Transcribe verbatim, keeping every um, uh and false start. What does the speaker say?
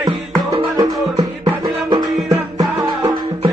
ఈ దోమలతోని పదిలము మీరంతా.